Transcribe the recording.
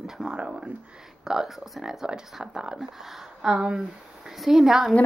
Tomato and garlic sauce in it, so I just had that. So yeah, now I'm gonna